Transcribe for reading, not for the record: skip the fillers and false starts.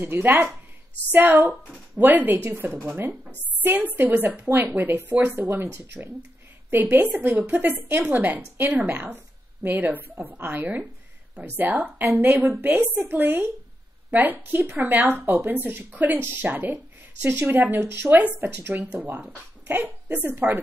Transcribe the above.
To do that. So what did they do for the woman? Since there was a point where they forced the woman to drink, they basically would put this implement in her mouth, made of iron, barzel, and they would basically, right, keep her mouth open so she couldn't shut it, so she would have no choice but to drink the water. Okay, this is part of